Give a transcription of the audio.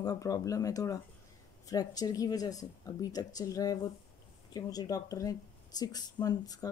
का प्रॉब्लम है थोड़ा फ्रैक्चर की वजह से अभी तक चल रहा है वो, कि मुझे डॉक्टर ने 6 मंथ्स का।